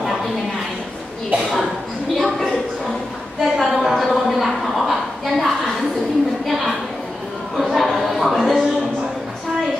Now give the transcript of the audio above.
เป็นยังไง หยิบ เงียบ จะโดนเป็นหลักค่ะว่าแบบยังอยากอ่านหนังสือพิมพ์เหมือนยังอ่าน เหมือนแบบ ความเคยชินใช่ไหมครับ ใช่